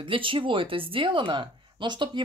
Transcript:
Для чего это сделано? Ну, чтоб